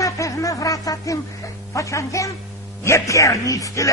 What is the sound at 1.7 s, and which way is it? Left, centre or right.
Speech, left.